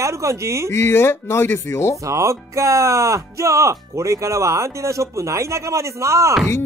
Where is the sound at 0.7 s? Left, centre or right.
Left.